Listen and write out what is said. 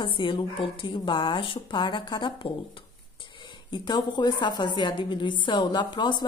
Fazendo um pontinho baixo para cada ponto. Então, eu vou começar a fazer a diminuição na próxima.